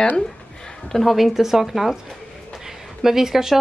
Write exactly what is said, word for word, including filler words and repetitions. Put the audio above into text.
Den har vi inte saknat. Men vi ska köra.